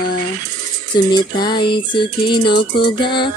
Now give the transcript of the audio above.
冷たい月の子が。